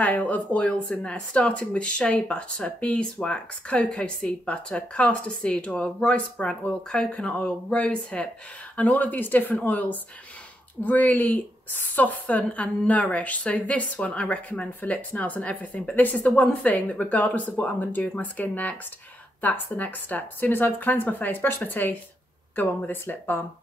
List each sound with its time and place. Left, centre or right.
0.0 s speech: left
0.7 s a woman's voice: centre
8.7 s a woman's voice: left